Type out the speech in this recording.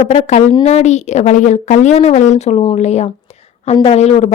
அப்புறம் கண்ணாடி வளையல், கல்யாண வளையல்னு சொல்லுவோம் இல்லையா, அந்த வளையல் ஒரு.